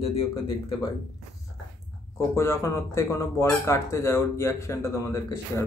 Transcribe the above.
যদি ওকে দেখতে পাই। কোকো যখন ওর থেকে কোনো বল কাটতে যায়, ওর রিয়াকশনটা তোমাদেরকে শেয়ার।